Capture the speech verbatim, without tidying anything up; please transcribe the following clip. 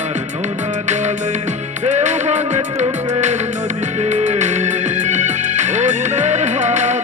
নোনা জলে, ঢেউ ভাঙে চোখের নদীতে। অন্যের হাত।